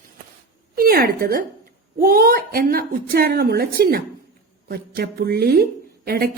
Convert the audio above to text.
ഇനി അടുത്തത് ഓ എന്ന ഉച്ചാരണമുള്ള ചിഹ്നം. ഒറ്റപ്പുള്ളി, ഇടയ്ക്ക്.